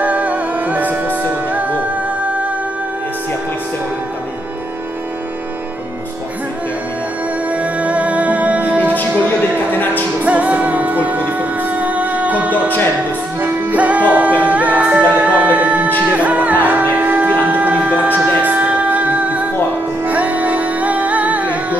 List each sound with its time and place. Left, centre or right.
0.0 s music: centre
7.4 s music: centre
10.2 s music: centre
12.4 s music: left
13.4 s music: centre
16.9 s a sound: right
20.1 s music: centre